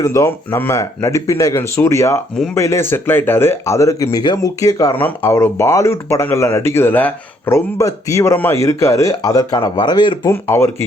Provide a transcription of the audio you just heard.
இருந்தோம், நம்ம நடிப்பிநாயகன் சூர்யா மும்பையிலே செட்டில் ஆயிட்டாரு. அதற்கு மிக முக்கிய காரணம் அவர் பாலிவுட் படங்களில் நடிக்கிறதுல ரொம்ப தீவிரமாக இருக்கார். அதற்கான வரவேற்பும் அவருக்கு.